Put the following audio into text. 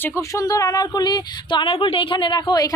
খুব সুন্দর আনারকলি। তো আনারকলিটা এখানে রাখো।